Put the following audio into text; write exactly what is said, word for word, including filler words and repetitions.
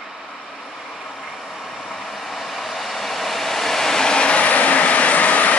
(no speech)